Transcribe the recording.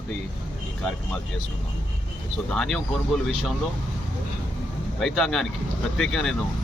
ఈ కార్యక్రమాలు చేసుకున్నాం. సో ధాన్యం కొనుగోలు విషయంలో రైతాంగానికి ప్రత్యేకంగా నేను